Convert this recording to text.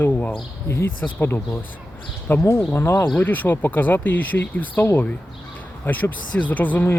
Увагу, і їй це сподобалось. Тому вона вирішила показати її ще й в столовій. А щоб всі зрозуміли.